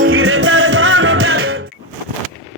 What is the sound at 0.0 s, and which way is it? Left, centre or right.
Music, right.